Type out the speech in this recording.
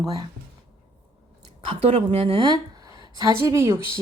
거야. 각도를 보면은 42, 60.